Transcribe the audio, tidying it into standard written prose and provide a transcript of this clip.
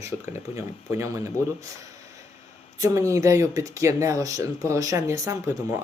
Шутка, не по ньому не буду. Цю мені ідею підки не Порошен я сам придумав.